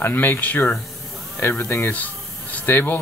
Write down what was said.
And make sure everything is stable.